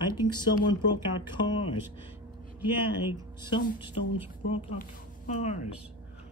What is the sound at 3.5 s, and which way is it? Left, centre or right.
Speech, centre.